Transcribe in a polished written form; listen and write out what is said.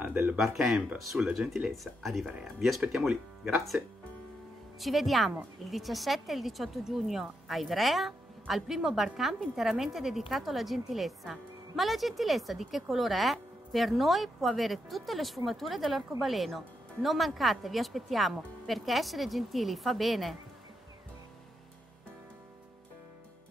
Del Barcamp sulla gentilezza ad Ivrea. Vi aspettiamo lì. Grazie. Ci vediamo il 17 e il 18 giugno a Ivrea al primo Barcamp interamente dedicato alla gentilezza. Ma la gentilezza di che colore è? Per noi può avere tutte le sfumature dell'arcobaleno. Non mancate, vi aspettiamo, perché essere gentili fa bene.